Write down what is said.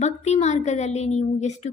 ಭಕ್ತಿ ಮಾರ್ಗದಲ್ಲಿ ನೀವು ಎಷ್ಟು.